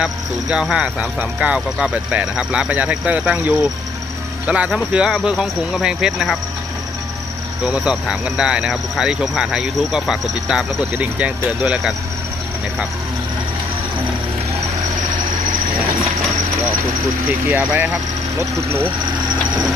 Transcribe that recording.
ครับ 0953399988 นะครับร้านปัญญาแท็กเตอร์ตั้งอยู่ ตลาดท่ามะเขืออำเภอคลองขลุงกำแพงเพชรนะครับ โทรมาสอบถามกันได้นะครับลูกค้าที่ชมผ่านทาง YouTube ก็ฝากกดติดตามและกดกระดิ่งแจ้งเตือนด้วยแล้วกัน นะครับ เนี่ย ก็ขุดๆเคลียร์ๆไปครับรถขุดหนู